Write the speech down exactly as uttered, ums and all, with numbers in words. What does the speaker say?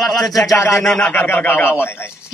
से जगा देना अगर बगावत है।